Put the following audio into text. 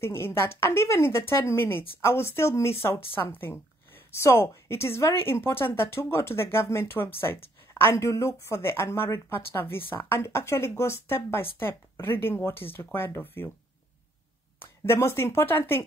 In that, and even in the 10 minutes, I will still miss out something. So it is very important that you go to the government website and you look for the unmarried partner visa and actually go step by step reading what is required of you. The most important thing